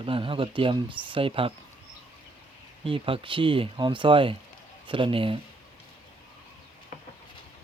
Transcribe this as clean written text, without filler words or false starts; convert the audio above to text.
จากนั้นเราก็เตรียมใส่ผัก มีผักชี หอมซอย สะระแหน่